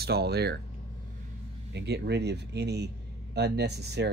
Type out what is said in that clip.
Install there and get rid of any unnecessary.